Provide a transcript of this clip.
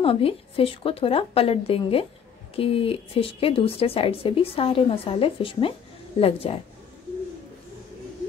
अभी फ़िश को थोड़ा पलट देंगे कि फ़िश के दूसरे साइड से भी सारे मसाले फ़िश में लग जाए।